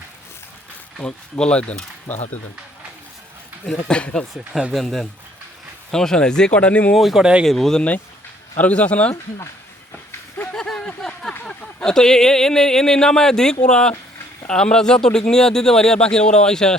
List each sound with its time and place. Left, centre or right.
0.9 s speech: centre
3.8 s speech: centre
4.7 s speech: centre; by 6.9 s left
6.9 s speech: centre
7.2 s speech: centre
7.4 s speech: centre
8.5 s speech: left
10.1 s a sound: left
10.5 s a sound: centre
11.4 s speech: centre